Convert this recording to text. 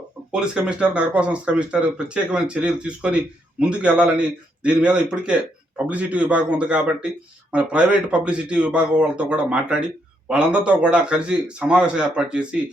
Police commissioner, నగరపాలక సంస్థ commissioner ప్రత్యేకమైన చర్యలు తీసుకొని ముందుకు వెళ్ళాలని, దీని మీద ఇప్పటికే పబ్లిసిటీ విభాగం ఉంది కాబట్టి మన ప్రైవేట్ పబ్లిసిటీ విభాగం వాళ్ళతో కూడా మాట్లాడి వాళ్ళందరితో కూడా కలిసి సమావేశం ఏర్పాటు చేసి.